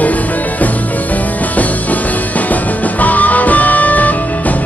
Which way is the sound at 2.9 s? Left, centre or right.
Left.